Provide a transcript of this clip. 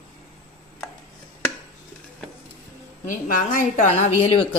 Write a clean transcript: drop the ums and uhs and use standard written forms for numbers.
ഇനി മാങ്ങ ഇട്ടാണ് അവിയൽ വെക്കുന്നത്.